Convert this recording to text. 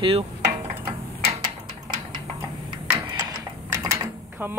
2. Come